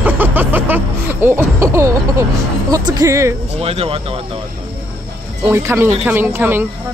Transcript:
오, 어떡해. 오, 애들 왔다 왔다 왔다. 오, he coming, he coming, coming.